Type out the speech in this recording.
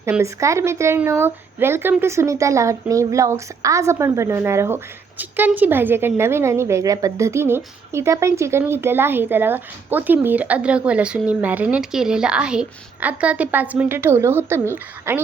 नमस्कार मित्रांनो, welcome to Sunita Lahatane vlogs. आज आपण बनवणार आहोत चिकनची भाजी एका नवीन आणि वेगळ्या पद्धतीने. इथं आपण चिकन घेतलेलं आहे, त्याला कोथिंबीर, अद्रक व लसूणनी मॅरिनेट केलेलं आहे. आता ते 5 मिनटं ठेवलं होतं मी आणि.